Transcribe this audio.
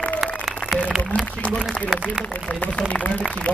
Pero lo más chingón es que los 132 son igual de chingones.